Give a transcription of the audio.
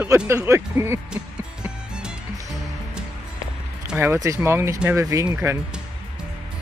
Rücken. Oh, er wird sich morgen nicht mehr bewegen können.